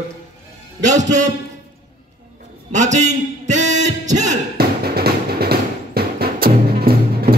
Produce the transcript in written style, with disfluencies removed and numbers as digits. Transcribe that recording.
Girls Troop, marching attention.